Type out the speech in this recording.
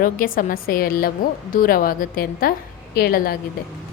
ಆರೋಗ್ಯ ಸಮಸ್ಯೆ ಎಲ್ಲವೂ ದೂರವಾಗುತ್ತೆ ಅಂತ ಹೇಳಲಾಗಿದೆ.